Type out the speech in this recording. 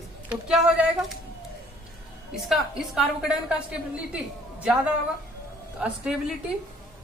तो क्या हो जाएगा इसका, इस कार्बोकैटायन का स्टेबिलिटी ज्यादा होगा, तो स्टेबिलिटी।